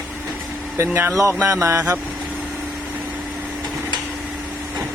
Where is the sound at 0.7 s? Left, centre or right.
Right.